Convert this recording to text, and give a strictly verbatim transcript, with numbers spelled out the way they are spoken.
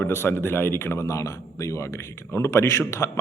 സന്നിധിയിലായിരിക്കണമെന്നാണ് ദൈവം ആഗ്രഹിക്കുന്നത്. അതുകൊണ്ട് പരിശുദ്ധാത്മാ.